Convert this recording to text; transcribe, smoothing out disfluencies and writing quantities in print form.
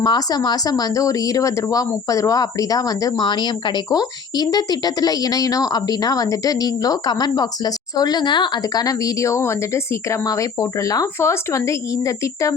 மாதம் மாதம் வந்து ஒரு 20 ரூபா 30 ரூபா அப்படி தான் வந்து மானியம் கிடைக்கும். இந்த திட்டத்தில் இணையணும் அப்படின்னா வந்துட்டு நீங்களும் கமெண்ட் பாக்ஸில் சொல்லுங்கள். அதுக்கான வீடியோவும் வந்துட்டு சீக்கிரமாகவே போட்டுடலாம். ஃபர்ஸ்ட் வந்து இந்த திட்டம்.